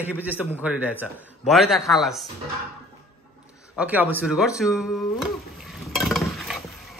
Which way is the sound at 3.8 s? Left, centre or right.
Centre.